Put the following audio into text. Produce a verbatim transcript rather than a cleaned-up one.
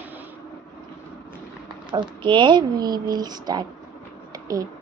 Okay, we will start it.